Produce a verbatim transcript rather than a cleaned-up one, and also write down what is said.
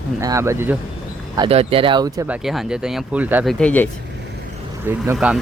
અને આ બાજુ જો, આ તો અત્યારે આવું છે, બાકી સાંજે તો અહીંયા ફૂલ ટ્રાફિક થઈ જાય છે. બ્રિજનું કામ.